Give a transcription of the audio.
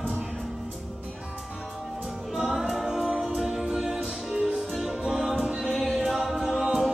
My only wish is that one day I'll know.